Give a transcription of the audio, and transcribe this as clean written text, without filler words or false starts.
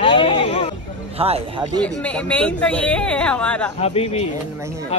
हाय Habibi, main तो ये है हमारा हबीबी।